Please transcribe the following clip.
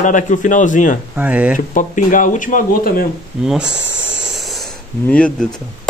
Aqui o finalzinho, ó. Ah, é? Tipo, pra pingar a última gota mesmo. Nossa. Meu Deus do céu.